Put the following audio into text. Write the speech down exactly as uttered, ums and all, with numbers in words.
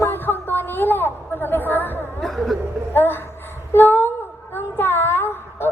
มารทองตัวนี้แหละคุณเหรอไหมคะ เออ ลุง ลุงจ๋า